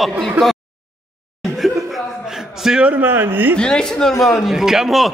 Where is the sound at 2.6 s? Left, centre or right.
Centre.